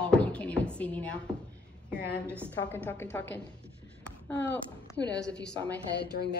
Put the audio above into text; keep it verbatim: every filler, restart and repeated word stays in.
Where you can't even see me now. Here I am just talking, talking, talking. Oh, who knows if you saw my head during that.